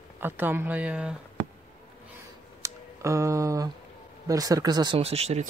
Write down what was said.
A tamhle je Berserker za 740.